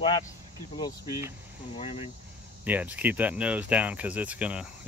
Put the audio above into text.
Flaps, keep a little speed on landing. Yeah, just keep that nose down because it's gonna